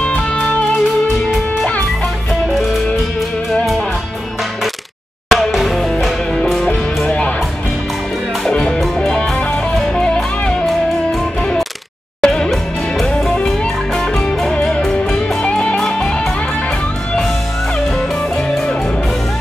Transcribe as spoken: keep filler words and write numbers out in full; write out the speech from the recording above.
(no speech)